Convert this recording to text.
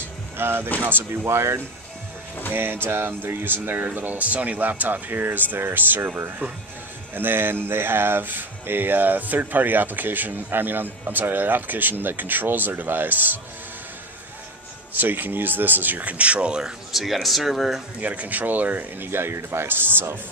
They can also be wired, and they're using their little Sony laptop here as their server. And then they have a third-party application, I mean, I'm sorry, an application that controls their device. So you can use this as your controller. So you got a server, you got a controller, and you got your device itself.